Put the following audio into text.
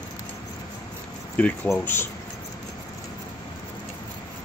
Get it close.